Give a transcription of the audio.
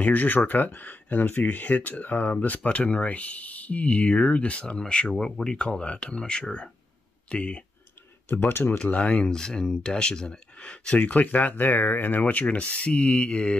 Here's your shortcut. And then if you hit this button right here, this, I'm not sure, what do you call that? I'm not sure. The button with lines and dashes in it. So you click that there, and then what you're going to see